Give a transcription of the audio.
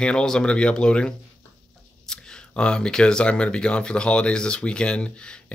Panels I'm going to be uploading because I'm going to be gone for the holidays this weekend.